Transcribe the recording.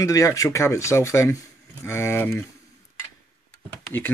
Under the actual cab itself then, you can